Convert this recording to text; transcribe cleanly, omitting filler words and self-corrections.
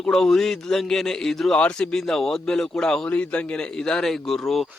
ಕೂಡ ಹುಲಿ ಇದ್ದಂಗೆನೆ ಇದ್ರು, RCB ಇಂದ ಹೋದ್ಮೇಲೂ ಕೂಡ ಹುಲಿ ಇದ್ದಂಗೆನೆ ಇದಾರೆ ಗುರು.